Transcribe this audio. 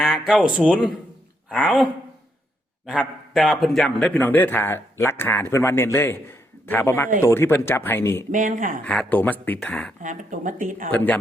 590 เอานะครับ แต่ว่าเพิ่นย้ำได้อพี่น้องเด้อ ถ้าหลักห้าที่เพิ่นว่าเน้นเลย ถ้าบ่มักโตที่เพิ่นจับให้นี่ แม่นค่ะ หาโตมาติดห้า หาตัวมาติดเอา เพิ่นย้ำ